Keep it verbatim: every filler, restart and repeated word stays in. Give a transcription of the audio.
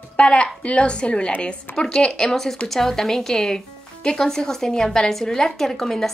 Para los celulares, porque hemos escuchado también que qué consejos tenían para el celular, qué recomendaciones.